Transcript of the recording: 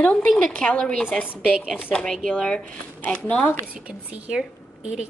I don't think the calories as big as the regular eggnog, as you can see here, 80